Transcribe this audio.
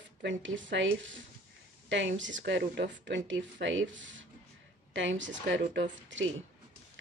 25 times square root of 25 times square root of 3.